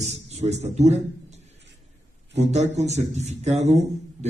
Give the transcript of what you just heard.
Su estatura, contar con certificado de